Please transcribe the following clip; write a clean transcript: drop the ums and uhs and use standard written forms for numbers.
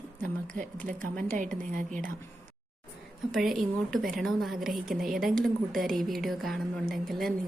നമുക്ക് ഇതിൽ കമൻറ്റായിട്ട് നിങ്ങൾക്ക് ഇടാം. അപ്പോഴേ ഇങ്ങോട്ട് വരണമെന്ന് ആഗ്രഹിക്കുന്ന ഏതെങ്കിലും കൂട്ടുകാർ ഈ വീഡിയോ കാണുന്നുണ്ടെങ്കിൽ.